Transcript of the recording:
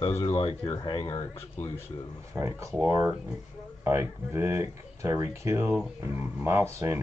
Those are like your hanger exclusive. Frank Clark, Ike Vick, Tyreek Hill, and Miles Sanders.